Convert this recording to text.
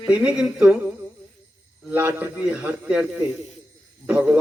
তিনি কিন্তু লাঠি দিয়ে হাঁটতে হাঁটতে ভগবান।